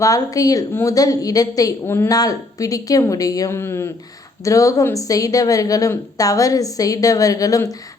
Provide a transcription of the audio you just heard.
வாழ்க்கையில் முதல் இடத்தை உன்னால் பிடிக்க முடியும். துரோகம் செய்தவர்களும் தவறு செய்தவர்களும்.